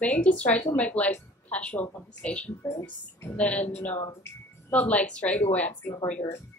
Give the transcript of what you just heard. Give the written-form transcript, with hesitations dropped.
Think just try to make like casual conversation first, and then not like straight away asking for your